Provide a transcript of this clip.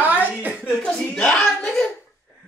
Because he died, nigga.